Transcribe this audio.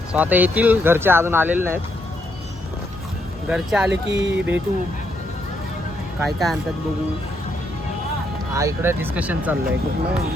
So आता येतील घरचे, अजून आलेले नाहीत. घरचे आले की भेटू, काय काय आणतात बघू. हा, इकडे डिस्कशन चाललंय कुठलं.